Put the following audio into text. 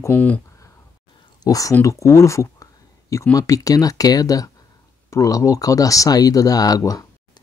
Com o fundo curvo e com uma pequena queda para o local da saída da água.